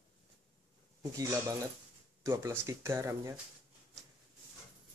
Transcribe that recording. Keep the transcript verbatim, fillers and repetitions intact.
Gila banget, dua belas giga RAM-nya.